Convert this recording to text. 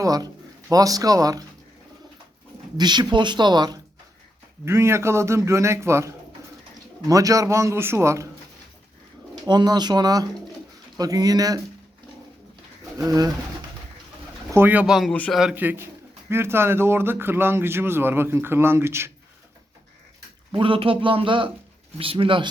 Var. Baska var. Dişi posta var. Dün yakaladığım dönek var. Macar bangosu var. Ondan sonra bakın yine Konya bangosu erkek. Bir tane de orada kırlangıcımız var. Bakın kırlangıç. Burada toplamda Bismillah.